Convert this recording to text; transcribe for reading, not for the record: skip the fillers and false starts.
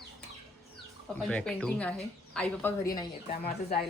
पप्पांची पेंटिंग आहे. आई बाबा घरी नाही आहेत, त्यामुळे आता जायला.